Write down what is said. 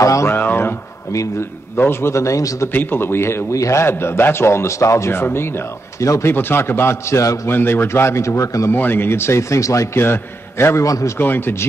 Brown. Yeah. I mean, those were the names of the people that we had. That's all nostalgia for me now. You know, people talk about when they were driving to work in the morning, and you'd say things like, everyone who's going to